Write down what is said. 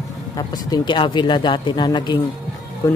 Tapos ito yung kay Avila dati na naging